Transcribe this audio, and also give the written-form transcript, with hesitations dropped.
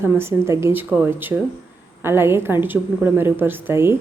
సమస్యను తగ్గించుకోవచ్చు. అలాగే కంటి చూపును కూడా మెరుగుపరుస్తాయి.